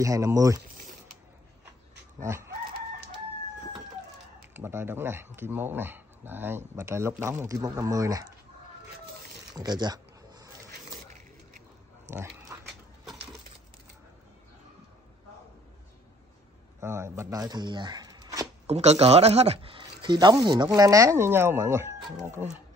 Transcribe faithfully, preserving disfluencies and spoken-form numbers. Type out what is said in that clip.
Hai năm mươi. Đây. Bạch đây đóng nè, ký mốt nè. Đấy, bạch đây lúc đóng là ký mốt năm mươi nè. Ok chưa? Đây. Rồi, bạch đây thì cũng cỡ cỡ đó hết rồi. Khi đóng thì nó cũng na ná như nhau mọi người. Nó cũng...